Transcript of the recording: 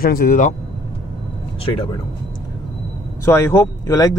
இதுதான் ஸ்ட்ரைட்டாக போயிடும். So I hope you like.